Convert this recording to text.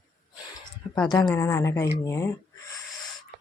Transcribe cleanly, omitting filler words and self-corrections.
അപ്പോൾ അതങ്ങനെ നന കഴിഞ്ഞ്.